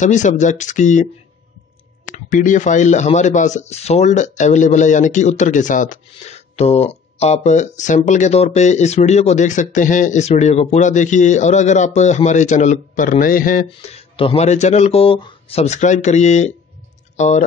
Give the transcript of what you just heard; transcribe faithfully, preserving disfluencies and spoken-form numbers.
सभी सब्जेक्ट्स की P D F file हमारे पास सोल्ड अवेलेबल है, यानी कि उत्तर के साथ। तो आप सैंपल के तौर पे इस वीडियो को देख सकते हैं। इस वीडियो को पूरा देखिए और अगर आप हमारे चैनल पर नए हैं तो हमारे चैनल को सब्सक्राइब करिए और।